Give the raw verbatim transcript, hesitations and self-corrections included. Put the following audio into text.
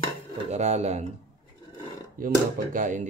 Pag-aralan yung mga pagkain.